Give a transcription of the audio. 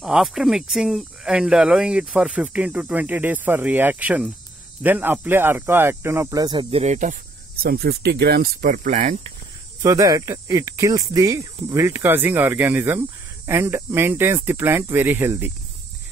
After mixing and allowing it for 15 to 20 days for reaction, then apply Arka Actino Plus at the rate of some 50 grams per plant, so that it kills the wilt causing organism and maintains the plant very healthy.